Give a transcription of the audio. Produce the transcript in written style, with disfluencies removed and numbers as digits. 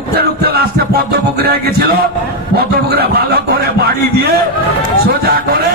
ঢুকতে ঢুকতে লাস্টে পদ্মপুকুরে গেছিল, পদ্মপুকুরে ভালো করে বাড়ি দিয়ে সোজা করে।